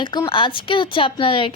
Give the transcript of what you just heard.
আজকে হচ্ছে আপনাদের।